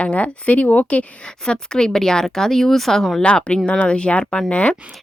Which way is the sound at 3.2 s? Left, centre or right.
Left.